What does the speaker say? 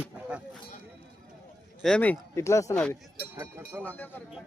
ఏమి ఇట్లా వస్తున్నది?